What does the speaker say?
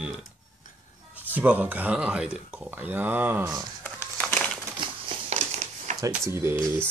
牙がガーン生えてる。怖いなぁ。はい、次です。